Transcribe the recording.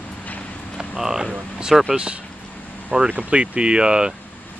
surface in order to complete the